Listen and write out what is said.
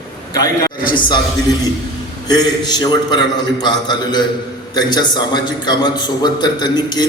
काही प्रकारची साथ दिलेली हे शेवटपर्यंत आम्ही पाहत आलेलो आहे. त्यांच्या सामाजिक कामात सोबत तर त्यांनी केली.